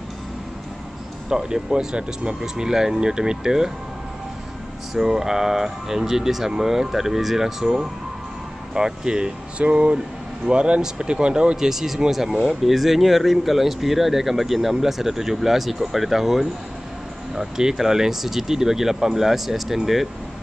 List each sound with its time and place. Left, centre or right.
1.3 s speech: centre
4.9 s speech: centre
11.5 s speech: centre